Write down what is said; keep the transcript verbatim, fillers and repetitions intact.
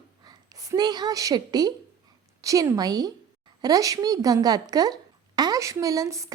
Sneha Shetty, Chinmayi, Rashmi Gangadkar, Ash Milan.